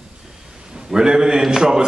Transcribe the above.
We're living in troubled